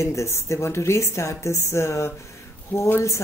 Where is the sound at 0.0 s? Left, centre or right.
Left.